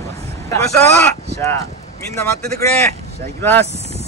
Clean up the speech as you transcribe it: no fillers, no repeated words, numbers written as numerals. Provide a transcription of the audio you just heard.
来ました。みんな待っててくれ。じゃあ行きます。